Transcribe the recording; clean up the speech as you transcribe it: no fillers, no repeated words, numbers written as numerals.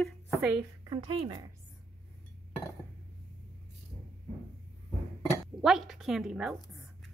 Safe containers. White candy melts.